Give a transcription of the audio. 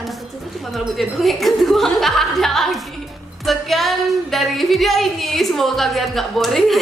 Anak kecil tuh cuma rambutnya doang yang kedua, nggak ada lagi. Sekian dari video ini, semoga kalian nggak boring.